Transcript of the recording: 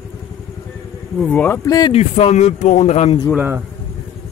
Vous vous rappelez du fameux pont de Ram Jhula?